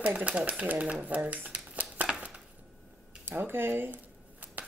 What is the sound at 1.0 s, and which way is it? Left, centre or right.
Shuffling cards, right.